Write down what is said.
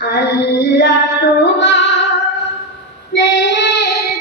আল্লাহ তোমার।